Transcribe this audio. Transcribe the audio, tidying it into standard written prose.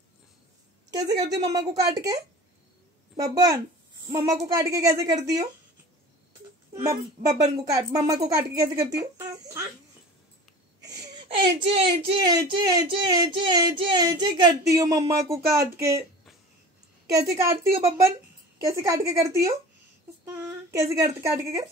कैसे करती हो मम्मा को काट के? बब्बन मम्मा को काट के कैसे करती हो? बब्बन को काट, मम्मा को काट के कैसे करती हो? ऐसे ऐसे ऐसे ऐसे ऐसे ऐसे ऐसे करती हो मम्मा को काट के। कैसे काटती हो बब्बन? कैसे काट के करती हो? कैसे करती काट के कर?